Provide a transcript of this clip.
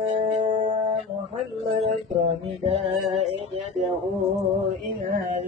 محمدا نداء يدعو إلى.